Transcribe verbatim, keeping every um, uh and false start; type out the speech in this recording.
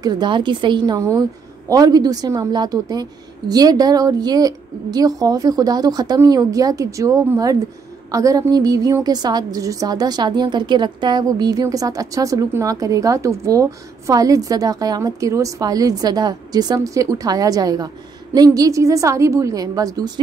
किरदार की सही ना हो, और भी दूसरे मामलात होते हैं। ये डर और ये ये खौफ खुदा तो ख़त्म ही हो गया कि जो मर्द अगर अपनी बीवियों के साथ जो ज़्यादा शादियां करके रखता है वो बीवियों के साथ अच्छा सलूक ना करेगा तो वो फालिज ज़दा, क़यामत के रोज़ फालिज ज़दा जिस्म से उठाया जाएगा। नहीं, ये चीज़ें सारी भूल गए। बस दूसरी।